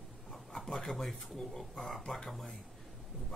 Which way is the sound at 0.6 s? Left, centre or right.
Centre.